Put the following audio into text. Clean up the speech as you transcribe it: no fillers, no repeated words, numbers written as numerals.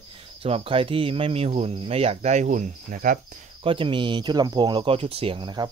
สำหรับใครที่ไม่มีหุ่นไม่อยากได้หุ่นนะครับ ก็จะมีชุดลำโพงแล้วก็ชุดเสียงนะครับ